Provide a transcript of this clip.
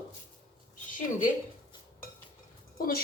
Şimdi bunu